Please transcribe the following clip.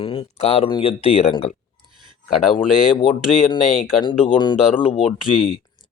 காருண்யத்து இரங்கல். கடவுளே போற்றி, என்னை கண்டு கொண்டருள் போற்றி.